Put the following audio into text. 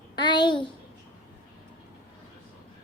I.